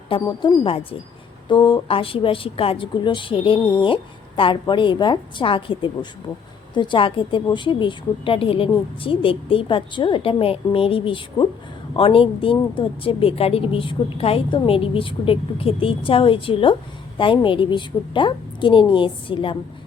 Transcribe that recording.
মতন বাজে। তো আশিবাসি কাজগুলো সেরে নিয়ে তারপরে এবার চা খেতে বসবো। তো চা খেতে বসে বিস্কুটটা ঢেলে নিচ্ছি। দেখতেই পাচ্ছ এটা মেরি বিস্কুট। অনেক দিন তো হচ্ছে বেকারির বিস্কুট খাই, তো মেরি বিস্কুট একটু খেতে ইচ্ছা হয়েছিল, তাই মেরি বিস্কুটটা কিনে নিয়ে এসেছিলাম।